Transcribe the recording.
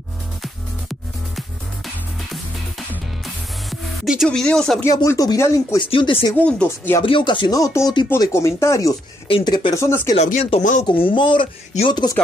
Dicho video se habría vuelto viral en cuestión de segundos y habría ocasionado todo tipo de comentarios entre personas que lo habrían tomado con humor y otros que